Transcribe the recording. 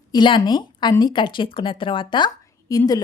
ఇలానే అన్నీ కట్ చేసుకున్న తర్వాత ఇందులో